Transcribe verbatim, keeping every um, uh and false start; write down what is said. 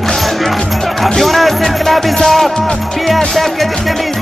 यूनस इनकलाबी साहब, B S F के जितने भी।